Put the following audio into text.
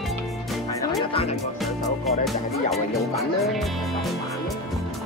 係啦，而家單緊個上手個咧就係啲游泳用品啦，浮板啦。